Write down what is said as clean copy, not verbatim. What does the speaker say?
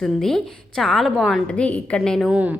చాలా బాగుంటుంది. ఇక్కడ నేను.